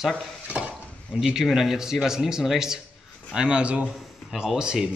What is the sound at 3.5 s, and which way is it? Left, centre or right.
Speech, right.